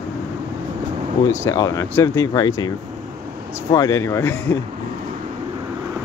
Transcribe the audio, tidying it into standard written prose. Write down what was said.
Or it's, I don't know, 17th or 18th. It's Friday anyway.